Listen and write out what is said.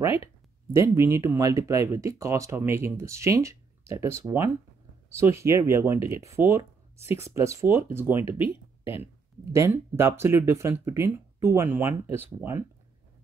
Right? Then we need to multiply with the cost of making this change, that is 1. So here we are going to get 4. 6 plus 4 is going to be 10. Then the absolute difference between 2 and 1 is 1.